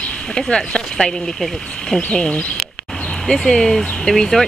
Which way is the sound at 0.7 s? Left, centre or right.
Centre.